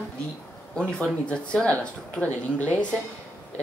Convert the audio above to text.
Di uniformizzazione alla struttura dell'inglese.